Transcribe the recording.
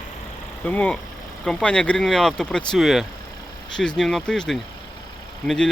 Тому компанія Greenway Auto працює 6 днів на тиждень. Неділя.